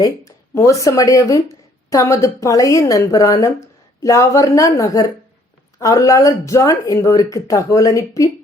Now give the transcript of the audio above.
மோசமடையவே தமது பழைய நண்பரான லாவர்னா நகர் அருளாளர் ஜான் என்பவருக்கு தகவல் அனுப்பி.